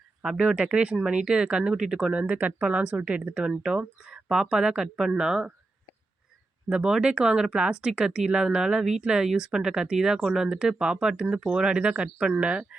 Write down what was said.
அப்படியே ஒரு டெக்கரேஷன் பண்ணிவிட்டு கன்றுக்குட்டிகிட்ட கொண்டு வந்து கட் பண்ணலான்னு சொல்லிட்டு எடுத்துகிட்டு வந்துட்டோம். பாப்பா தான் கட் பண்ணா. இந்த பர்த்டேக்கு வாங்குற பிளாஸ்டிக் கத்தி இல்லாதனால வீட்டில் யூஸ் பண்ணுற கத்தி தான் கொண்டு வந்துட்டு பாப்பாட்டேருந்து போராடி தான் கட் பண்ணேன்.